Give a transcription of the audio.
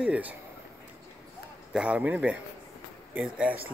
Is. The Halloween event is actually.